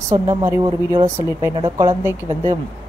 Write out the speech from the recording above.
சொன்ன மாதிரி ஒரு வீடியோவில் சொல்லியிருப்பேன், என்னோடய குழந்தைக்கு வந்து.